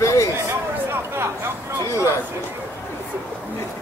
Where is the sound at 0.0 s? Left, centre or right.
Left.